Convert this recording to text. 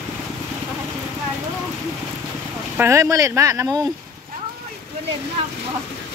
ไปเฮ้ย เมือเล่นบ้านนะมุง เอ้า เมือเล่นนอกบ่